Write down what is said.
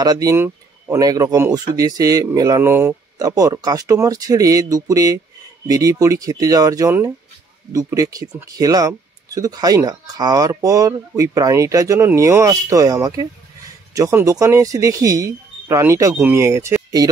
সারাদিন অনেক রকম ওষুধ এসে মেলানো, তারপর কাস্টমার ছেড়ে দুপুরে বেরিয়ে পড়ি খেতে যাওয়ার জন্যে। দুপুরে খেলাম, শুধু খাই না, খাওয়ার পর ওই প্রাণীটার জন্য নিয়েও আসতে হয় আমাকে। যখন দোকানে এসে দেখি প্রাণীটা ঘুমিয়ে গেছে। এই।